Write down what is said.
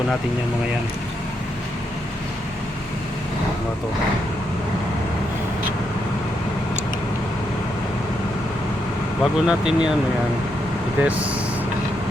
Natin yan mga yan. Mga to. Bago natin yan, i-test.